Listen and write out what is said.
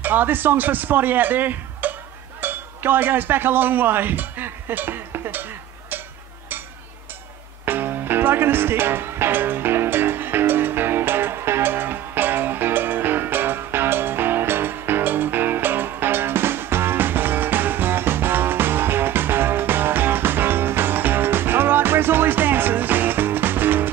This song's for Spotty out there. Guy goes back a long way. Broken a stick. All right, where's all these dancers?